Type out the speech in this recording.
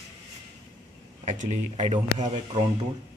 Actually, I don't have a Krone tool.